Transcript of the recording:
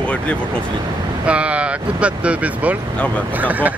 Vous réglez vos conflits? Coup de batte de baseball. Ah bah putain, bon.